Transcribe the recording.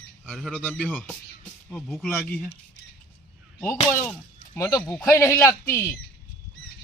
અરે હેડો, તમે બેહો. ઓ, ભૂખ લાગી હે. ભૂખ મને તો ભૂખાઈ નહીં લાગતી.